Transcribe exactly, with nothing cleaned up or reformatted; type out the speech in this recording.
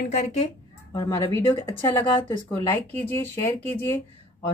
करके। और हमारा वीडियो अच्छा लगा तो इसको लाइक कीजिए, शेयर कीजिए। और।